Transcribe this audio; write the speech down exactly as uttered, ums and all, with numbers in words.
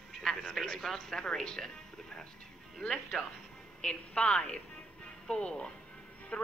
At spacecraft separation. For the past two years. Liftoff in five, four,